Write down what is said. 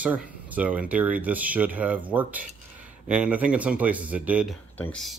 So in theory, this should have worked. And I think in some places it did, thanks.